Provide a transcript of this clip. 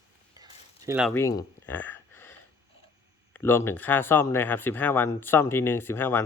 ที่เราวิ่ง รวมถึงค่าซ่อมนะครับ 15 วันซ่อมทีหนึ่ง15 วัน